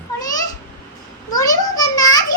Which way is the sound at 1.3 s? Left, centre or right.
Centre.